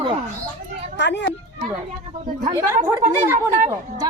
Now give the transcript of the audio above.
এবার ভোট দিতেই যাবো।